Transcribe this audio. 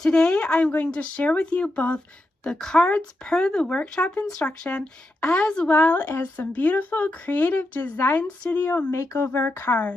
Today I'm going to share with you both the cards per the workshop instruction as well as some beautiful Creative Design Studio makeover cards.